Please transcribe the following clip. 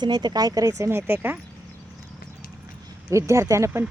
नाही तर काय करायचं माहीत आहे का? विद्यार्थ्यांना पण.